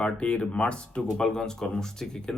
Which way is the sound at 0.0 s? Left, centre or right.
Left.